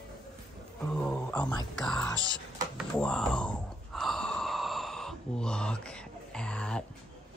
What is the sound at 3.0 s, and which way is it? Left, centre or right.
Gasp, centre.